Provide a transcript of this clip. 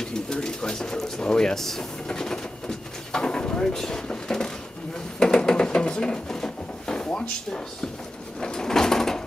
1930 Chrysler. Oh yes. All right. I'm going to closing. Watch this.